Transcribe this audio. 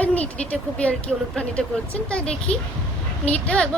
NEET দিতে খুবই আর কি অনুপ্রাণিত করছেন, তাই দেখি নিটটাও একবার।